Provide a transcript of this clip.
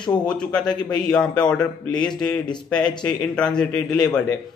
Show हो चुका था कि भाई यहाँ पे ऑर्डर प्लेस्ड है, डिस्पैच है, इन ट्रांजिट है, डिलीवर्ड है।